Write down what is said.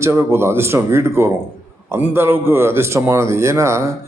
போதும், அதிர்ஷ்டம் வீட்டுக்கு வரும். அந்த அளவுக்கு அதிர்ஷ்டமானது. ஏன்னா